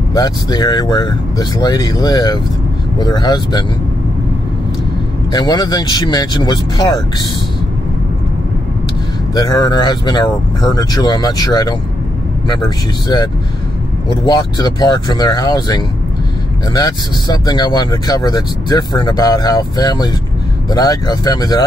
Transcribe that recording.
That's the area where this lady lived with her husband. And one of the things she mentioned was parks. That her and her husband, or her and her children, I'm not sure, I don't remember if she said, would walk to the park from their housing. And that's something I wanted to cover that's different about how families a family that I